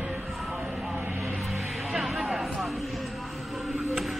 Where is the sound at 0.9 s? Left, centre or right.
Right.